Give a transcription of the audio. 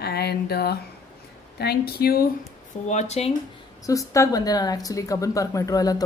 And thank you for watching. ಸುಸ್ತಾಗಿ ಬಂದೆ ನಾನು actually Cubbon park metro ಎಲ್ಲ.